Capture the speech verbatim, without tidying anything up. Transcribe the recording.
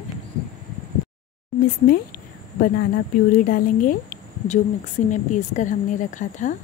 हम इसमें बनाना प्यूरी डालेंगे जो मिक्सी में पीस कर हमने रखा था।